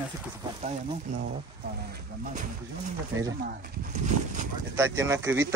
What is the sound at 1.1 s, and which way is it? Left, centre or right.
Speech, centre.